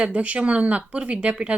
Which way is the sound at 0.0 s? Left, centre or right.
Right.